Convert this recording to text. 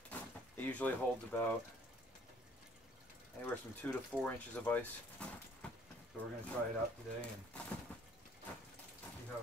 It usually holds about anywhere from 2 to 4 inches of ice. So we're going to try it out today and see how